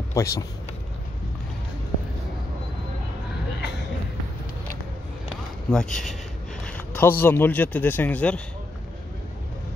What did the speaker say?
Таппайсың. Мынакей, таза 07 десеңиздер.